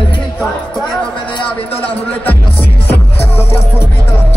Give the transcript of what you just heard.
El Hilton, comiéndome de A, viendo la ruleta y los Simpsons. Los días furbitos, los